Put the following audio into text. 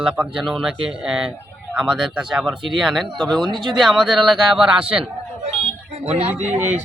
আল্লাহ পাক যেন ওনাকে আমাদের কাছে আবার ফিরিয়ে আনেন। তবে উনি যদি আমাদের এলাকায় আবার আসেন, উনি যদি এই